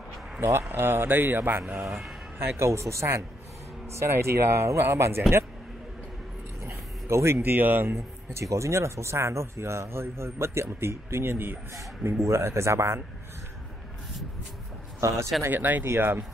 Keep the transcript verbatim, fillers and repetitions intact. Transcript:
Đó, à, đây là bản à, hai cầu số sàn. Xe này thì là lúc nào là bản rẻ nhất. Cấu hình thì uh, chỉ có duy nhất là số sàn thôi, thì uh, hơi hơi bất tiện một tí. Tuy nhiên thì mình bù lại cái giá bán. Uh, xe này hiện nay thì uh,